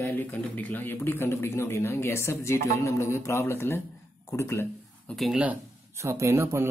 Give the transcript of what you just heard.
Value கண்டுபிடிக்கலாம். எப்படி கண்டுபிடிக்கணும் அப்படின்னா, இங்கே SF G2 value நம்மளுக்கு ப்ராப்ளத்தில் கொடுக்கல. ஓகேங்களா? ஸோ அப்போ என்ன பண்ணலாம்?